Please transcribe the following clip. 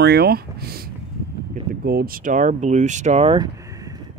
Get the gold star, blue star.